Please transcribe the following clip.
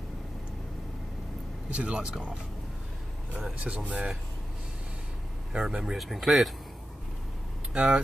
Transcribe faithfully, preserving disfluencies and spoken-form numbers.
You see the light's gone off. Uh, it says on there, error memory has been cleared. Uh,